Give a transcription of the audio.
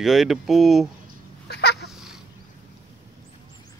Go eat the poo.